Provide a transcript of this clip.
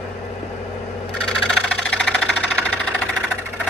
(no speech)